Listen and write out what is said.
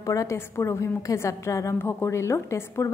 পৰা তেজপুৰ অভিমুখে যাত্ৰা আৰম্ভ কৰিলোঁ। তেজপুৰ।